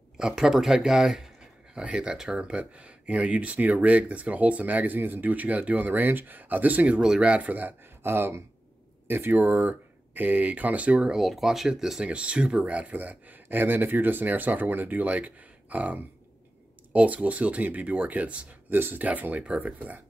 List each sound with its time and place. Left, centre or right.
0.2 s speech: centre; by 7.0 s right
7.0 s speech: centre
7.8 s speech: right; by 11.1 s centre
11.1 s speech: centre; by 20.0 s right